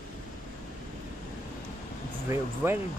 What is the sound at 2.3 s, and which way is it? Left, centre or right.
Speech, centre.